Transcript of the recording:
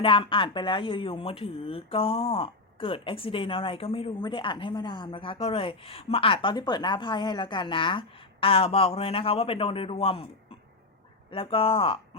ดามอ่านไปแล้วอยู่ๆมือถือก็เกิดอุบิเหตุอะไรก็ไม่รู้ไม่ได้อ่านให้มาดามนะคะ ก็เลยมาอ่านตอนที่เปิดหน้าไพ่ให้แล้วกันนะ บอกเลยนะคะว่าเป็นดวงโดยรวม แล้วก็